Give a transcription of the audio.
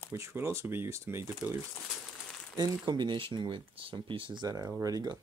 which will also be used to make the pillars, in combination with some pieces that I already got.